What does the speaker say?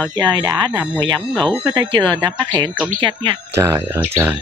Chơi đã nằm ngoài võng ngủ, có tới trưa người ta phát hiện cũng chết ngắt. Trời ơi trời.